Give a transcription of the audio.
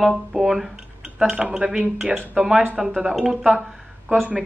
Loppuun. Tässä on muuten vinkki, jos et ole maistanut tätä uutta Cosmic.